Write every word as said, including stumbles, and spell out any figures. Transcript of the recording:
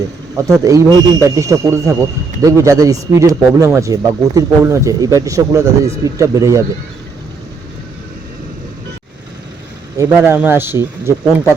অর্থাৎ এইভাবে তুমি প্র্যাকটিসটা করতে থাকো, দেখবে যাদের স্পিডের প্রবলেম আছে বা গতির প্রবলেম আছে, এই প্র্যাকটিসটা করলে তাদের স্পিডটা বেড়ে যাবে। এবার আমরা আসি যে কোন।